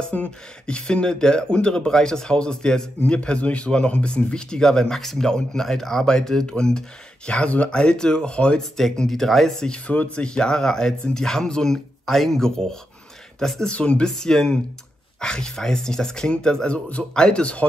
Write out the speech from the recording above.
Ich finde, der untere Bereich des Hauses, der ist mir persönlich sogar noch ein bisschen wichtiger, weil Maxim da unten alt arbeitet und ja, so alte Holzdecken, die 30, 40 Jahre alt sind, die haben so einen Eigengeruch. Das ist so ein bisschen, ach, ich weiß nicht, das klingt, das, also so altes Holz.